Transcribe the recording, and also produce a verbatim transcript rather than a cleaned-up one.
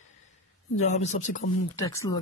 जहाँ पे सबसे कम टैक्स।